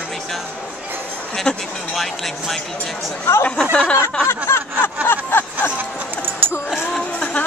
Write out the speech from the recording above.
Mika, can you make me white like Michael Jackson? Oh.